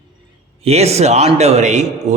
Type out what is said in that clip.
இயேசு ஆண்டவரை.